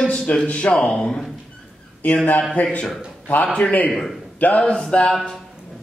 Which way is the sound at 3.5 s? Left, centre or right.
Left.